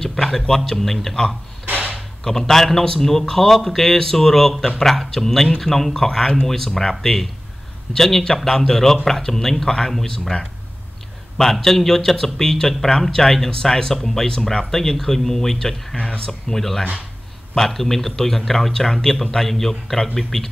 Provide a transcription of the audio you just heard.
ជាប្រាក់ដែលគាត់ចំណេញទាំងអស់។ ក៏ប៉ុន្តែក្នុងសំណួរខ គឺគេសួររកតែប្រាក់ចំណេញក្នុងខោអាវមួយសម្រាប់ទេ។ អញ្ចឹងយើងចាប់ដើមទៅរកប្រាក់ចំណេញខោអាវមួយសម្រាប់។ បាទ អញ្ចឹងយក72.5ចែកនឹង48សម្រាប់ទៅ យើងឃើញ1.51ដុល្លារ។ បាទ គឺមានកន្ទុយខាងក្រោយច្រើនទៀត ប៉ុន្តែយើងយកក្រោយប៊ី2។